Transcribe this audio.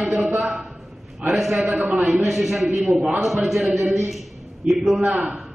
తర్వాత అరెస్ట్ అయ్యాక మన ఇన్వెస్టిగేషన్ టీము బాగా పనిచేయడం జరిగింది. ఇప్పుడున్న